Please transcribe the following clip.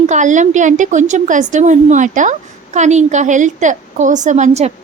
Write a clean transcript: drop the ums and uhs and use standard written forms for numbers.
ఇంకా అల్లం టీ అంటే కొంచెం కష్టం అనమాట, కానీ ఇంకా హెల్త్ కోసం అని చెప్పి.